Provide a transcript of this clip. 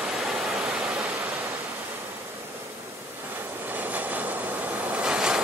(no speech)